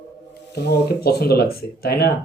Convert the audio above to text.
তোমার ওকে পছন্দ লাগছে, তাই না?